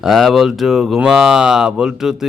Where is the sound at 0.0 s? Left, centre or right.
Centre.